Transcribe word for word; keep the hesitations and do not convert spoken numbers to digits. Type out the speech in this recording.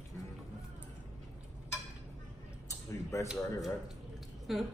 Mm-hmm. So you best right here, right? Hmm.